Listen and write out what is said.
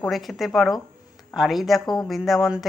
করে খেতে পারো। আর এই দেখো বৃন্দাবন।